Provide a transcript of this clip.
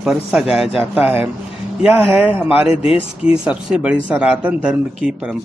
पर सजाया जाता है। यह है हमारे देश की सबसे बड़ी सनातन धर्म की परंपरा।